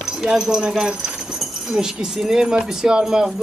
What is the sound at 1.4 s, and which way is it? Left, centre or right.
Speech, centre.